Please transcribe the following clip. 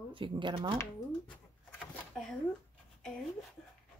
If you can get them out.